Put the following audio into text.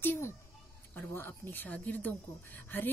हूँ। और वह अपने शागिर्दों को हर।